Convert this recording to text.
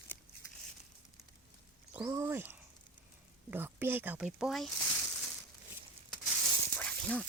โอ้ย ดอกเปี้ยก็เอาไปปล่อย พุ้นล่ะพี่น้อง